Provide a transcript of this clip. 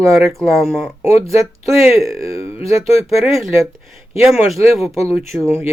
Реклама. От за той перегляд я, можливо, получу.